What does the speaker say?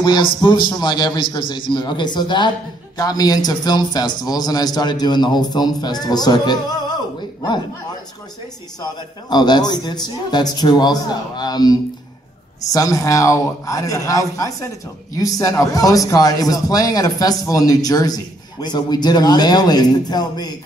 We have spoofs from like every Scorsese movie. Okay, so that got me into film festivals, and I started doing the whole film festival circuit. Whoa. Wait, what? Martin Scorsese saw that film. Oh, that's true also. Somehow, I don't know how. I sent it to him. You sent a postcard. It was playing at a festival in New Jersey. So we did a mailing. To tell me.